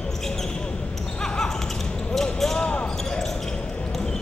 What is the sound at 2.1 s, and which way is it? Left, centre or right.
Basketball bounce, centre.